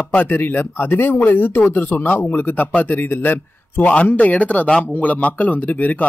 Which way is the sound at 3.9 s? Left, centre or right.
Left.